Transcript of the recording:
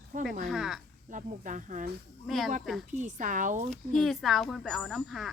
ความหมาย เป็นพระ รับมุกดาหาร แม่น นึกว่าเป็นพี่สาว พี่สาวเพิ่นไปเอาน้ำพระ